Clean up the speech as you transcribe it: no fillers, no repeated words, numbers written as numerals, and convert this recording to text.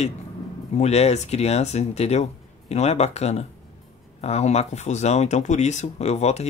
Mulheres, crianças, entendeu? E não é bacana arrumar confusão. Então por isso eu volto a